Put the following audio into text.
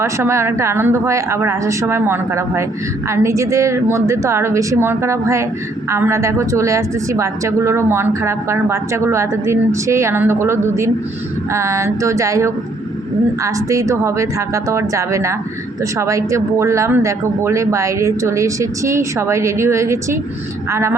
সময় অনেকটা আনন্দ হয়, আবার আসার সময় মন খারাপ হয়। আর নিজেদের মধ্যে তো আরও বেশি মন খারাপ হয়। আমরা দেখো চলে আসতেছি, বাচ্চাগুলোরও মন খারাপ, কারণ বাচ্চাগুলো এতদিন সেই আনন্দ করলো দুদিন। তো যাই হোক, আসতেই তো হবে, থাকা তো আর যাবে না। তো সবাইকে বললাম, দেখো বলে বাইরে চলে এসেছি, সবাই রেডি হয়ে গেছি। আর আমার।